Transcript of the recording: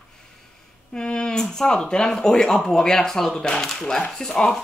Salatut elämät. Oi apua, vielä salatut elämät tulee. Siis.